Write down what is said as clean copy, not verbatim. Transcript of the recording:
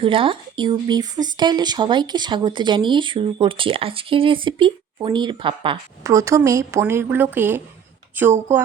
বন্ধুরা, UV food স্টাইলে সবাইকে স্বাগত জানিয়ে শুরু করছি আজকের রেসিপি পনির ভাপা। প্রথমে পনিরগুলোকে চৌকো।